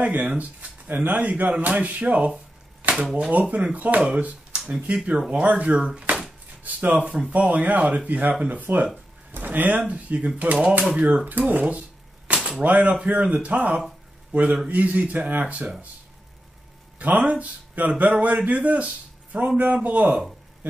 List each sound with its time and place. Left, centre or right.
0.0 s speech: right
12.4 s cap gun: centre
12.6 s a man's voice: right
17.0 s speech: right